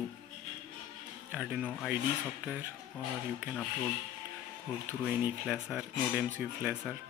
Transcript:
Arduino IDE software, or you can upload code through any flasher, NodeMCU flasher.